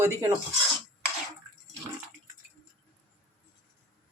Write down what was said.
கொதிக்கணும்.